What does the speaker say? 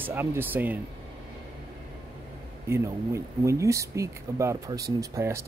I'm just saying, you know, when you speak about a person who's passed